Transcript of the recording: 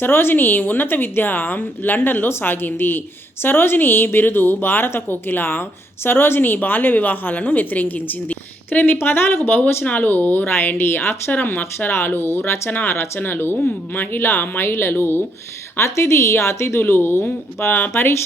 సరోజిని ఉన్నత విద్య లండన్లో సాగింది. సరోజిని బిరుదు భారత కోకిల. సరోజిని బాల్య వివాహాలను వ్యతిరేకించింది. క్రింది పదాలకు బహువచనాలు రాయండి. అక్షరం అక్షరాలు, రచన రచనలు, మహిళ మహిళలు, అతిథి అతిథులు, పరీక్ష.